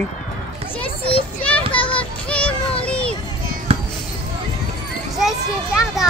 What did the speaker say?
Je suis fière d'avoir créé mon livre. Je suis fière.